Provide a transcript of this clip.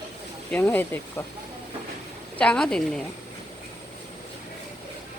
명아에도 있고. 짱아도 있네요.